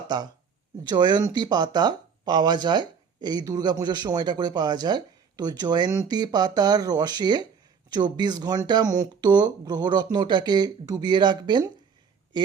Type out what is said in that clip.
জয়ন্তী পাতা পাওয়া যায়, এই দুর্গাপুজোর সময়টা করে পাওয়া যায়। তো জয়ন্তী পাতার রসে 24 ঘন্টা মুক্ত গ্রহরত্নটাকে ডুবিয়ে রাখবেন।